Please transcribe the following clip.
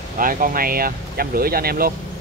Rồi con này 150 cho anh em luôn.